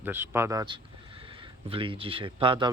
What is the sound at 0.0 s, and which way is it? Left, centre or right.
Speech, centre.